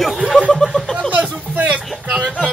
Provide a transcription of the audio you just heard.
Wallahi su Facebook.